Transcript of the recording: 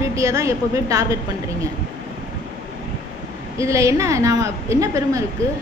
தான் எப்போவுமே டார்கெட் பண்ணுறீங்க. இதில் என்ன பெருமை இருக்குது?